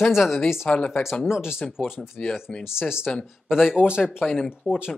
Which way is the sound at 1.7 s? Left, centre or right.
Centre.